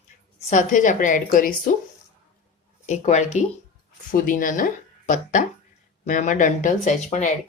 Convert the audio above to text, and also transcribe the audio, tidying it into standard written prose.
સાથે જ આપણે એડ કરીશું એક વાડકી ફુદીનાના પત્તા. મેં આમાં ડંઠલ સહેજ પણ એડ.